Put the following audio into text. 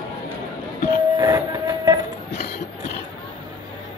(no speech)